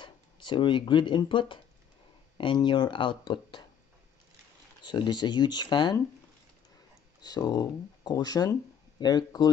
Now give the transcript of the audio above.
So your grid input and your output. So there's a huge fan. So caution, air